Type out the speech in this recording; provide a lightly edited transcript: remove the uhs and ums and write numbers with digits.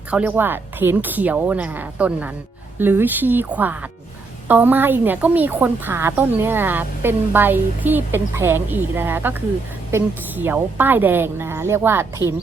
เขาเรียกว่าเถนเขียวนะคะต้นนั้น หรือชีขวาด ต่อมาอีกเนี่ยก็มีคนผ่าต้นเนี้ยนะคะเป็นใบที่เป็นแผงอีกนะคะก็คือเป็นเขียวป้ายแดงนะคะเรียกว่าเถน